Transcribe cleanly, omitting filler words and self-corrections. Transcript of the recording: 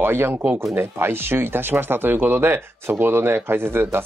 ハワイアン航空ね、買収いたしましたということで、そこのね、解説出